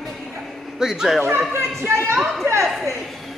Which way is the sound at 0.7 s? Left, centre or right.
Centre.